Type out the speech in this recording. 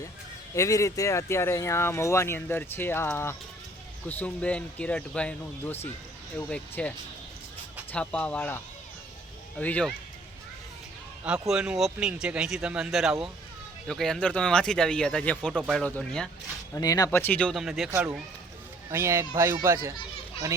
એવી રીતે અત્યારે અહીંયા મહુવાની અંદર છે આ કુસુમબેન કિરટભાઈનું દોશી એવું કંઈક છે, છાપાવાળા. હવે જો આખું એનું ઓપનિંગ છે કે અહીંથી તમે અંદર આવો. જો કે અંદર તમે માંથી જ આવી ગયા હતા જે ફોટો પાડ્યો હતો ત્યાં. અને એના પછી જો તમને દેખાડું, અહીંયા એક ભાઈ ઊભા છે અને.